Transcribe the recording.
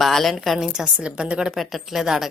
బాలేని కాడి నుంచి అసలు ఇబ్బంది కూడా పెట్టట్లేదు.